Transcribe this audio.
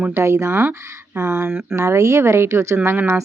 மிட்டாய் தான். நிறைய வெரைட்டி வச்சுருந்தாங்க. நான்.